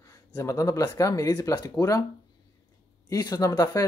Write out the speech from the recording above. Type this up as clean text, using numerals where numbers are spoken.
Ζεματάνε τα πλαστικά, μυρίζει πλαστικούρα. Ίσως να μεταφέρει.